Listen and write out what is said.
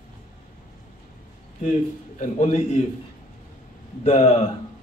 If and only if the